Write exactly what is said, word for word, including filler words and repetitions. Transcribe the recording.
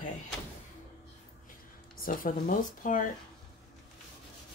Okay. So for the most part,